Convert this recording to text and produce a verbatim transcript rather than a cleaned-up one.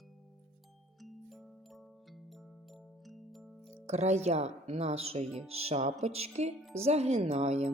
Края нашої шапочки загинаємо.